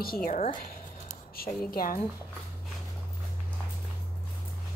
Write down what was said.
Here, I'll show you again.